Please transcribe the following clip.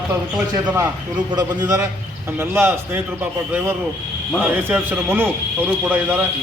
ವಿಕಲಚೇತನ ಇವರು ಕೂಡ ಬಂದಿದ್ದಾರೆ. ನಮ್ಮೆಲ್ಲ ಸ್ನೇಹಿತರು, ಪಾಪ driver AC officer Manu ಅವರು ಕೂಡ ಇದ್ದಾರೆ.